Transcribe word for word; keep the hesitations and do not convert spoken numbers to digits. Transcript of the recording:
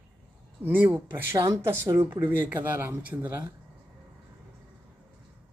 నీవు ప్రశాంత స్వరూపుడివే కదా రామచంద్ర.